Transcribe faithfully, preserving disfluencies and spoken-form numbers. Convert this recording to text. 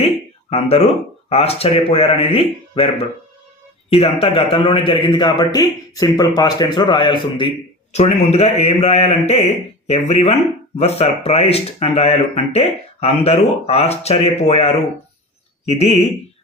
అందరూ ఆశ్చర్యపోయారు అనేది వెర్బ్. ఇదంతా గతంలోనే జరిగింది కాబట్టి సింపుల్ పాస్ట్ టెన్స్లో రాయాల్సి ఉంది. చూడండి, ముందుగా ఏం రాయాలంటే "Everyone was surprised" అని రాయాలి. అంటే అందరూ ఆశ్చర్యపోయారు. ఇది.